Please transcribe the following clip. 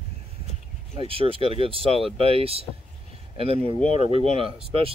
Make sure it's got a good solid base. And then when we water, we want to, especially